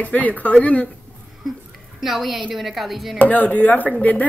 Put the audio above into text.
Next video, Kylie Jenner. No, we ain't doing a Kylie Jenner. No, dude, I freaking did that.